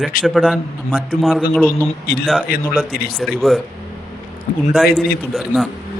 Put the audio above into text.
രക്ഷപ്പെടാൻ മറ്റു മാർഗങ്ങളൊന്നും ഇല്ല എന്നുള്ള തിരിച്ചറിവ് ഉണ്ടായതിനെ തുടർന്ന്.